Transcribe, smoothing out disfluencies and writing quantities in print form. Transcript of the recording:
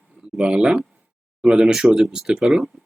বাংলা, তোমরা যেন সহজে বুঝতে পারো।